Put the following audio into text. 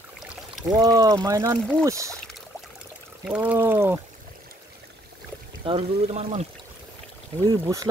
Wow, mainan bus. Wow. Taruh dulu teman-teman. Wih, bus.